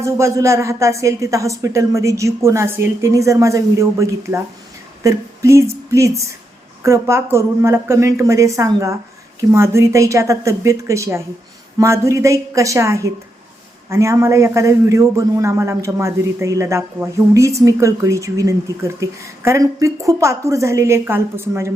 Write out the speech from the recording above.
आजूबाजूला राहत असेल, तिथं हॉस्पिटलमध्ये जी कोण असेल, त्यांनी जर माझा व्हिडिओ बघितला तर प्लीज प्लीज कृपा करून मला कमेंटमध्ये सांगा की माधुरीताईची आता तब्येत कशी आहे, माधुरीताई कशा आहेत आणि आम्हाला एखादा व्हिडिओ बनवून आम्हाला आमच्या माधुरीताईला दाखवा. एवढीच मी कळकळीची विनंती करते, कारण मी खूप आतुर झालेली आहे कालपासून माझ्या.